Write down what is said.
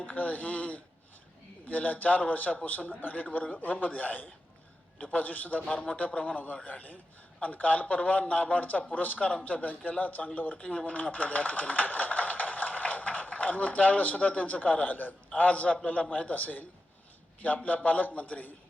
ही गेल्या 4 वर्षापासून ऑडिट वर्ग अ मध्ये आहे. डिपॉझिटसुद्धा फार मोठ्या प्रमाणावर वाढले आणि काल परवा नाबार्डचा पुरस्कार आमच्या बँकेला चांगलं वर्किंग आहे म्हणून आपल्याला या ठिकाणी भेटला आणि मग त्यावेळेसुद्धा त्यांचं कार्य आलं. आज आपल्याला माहीत असेल की आपल्या पालकमंत्री.